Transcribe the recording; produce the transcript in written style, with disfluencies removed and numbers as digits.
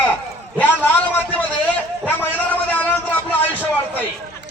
या लाल मातीमध्ये, या मैदानामध्ये आल्यानंतर आपलं आयुष्य वाढतंय.